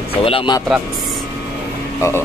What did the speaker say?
So walang mga trucks. Oo.